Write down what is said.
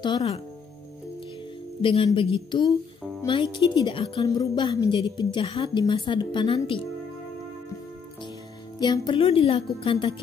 Tora. Dengan begitu, Mikey tidak akan berubah menjadi penjahat di masa depan nanti. Yang perlu dilakukan.